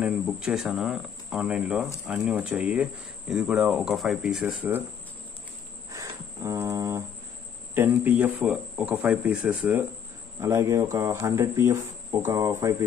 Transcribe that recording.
నేను బుక్ చేశాను ఆన్లైన్లో, అన్నీ వచ్చాయి. ఇది కూడా ఒక 5 పీసెస్, 10 PF ఒక 5 పీసెస్, అలాగే ఒక 100 PF ఒక 5.